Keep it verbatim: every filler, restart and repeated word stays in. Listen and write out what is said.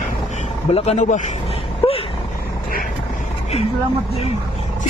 Balakano ba? Salamat din.